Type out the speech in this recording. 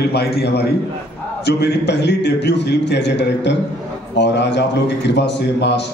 Film आई थी हमारी, जो मेरी पहली डेब्यू फिल्म थी as a director, और आज आप लोगों की कृपा से माँ।